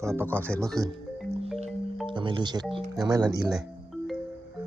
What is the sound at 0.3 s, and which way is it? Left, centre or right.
Speech, centre.